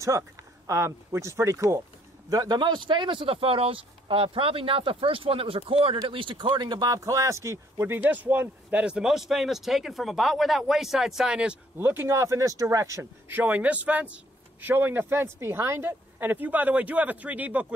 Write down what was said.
Took, which is pretty cool. The most famous of the photos, probably not the first one that was recorded, at least according to Bob Kolasky, would be this one that is the most famous, taken from about where that wayside sign is, looking off in this direction, showing this fence, showing the fence behind it. And if you, by the way, do have a 3D book